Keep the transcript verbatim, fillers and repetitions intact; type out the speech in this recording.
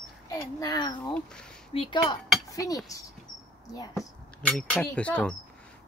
And now we got finished. Yes. The pepper's got- gone.